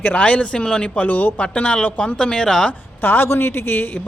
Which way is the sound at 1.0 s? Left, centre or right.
Left.